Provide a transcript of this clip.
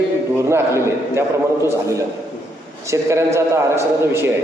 धोरणं आखलेले आहेत त्याप्रमाणे तो झालेला नाही. शेतकऱ्यांचा आता आरक्षणाचा विषय आहे.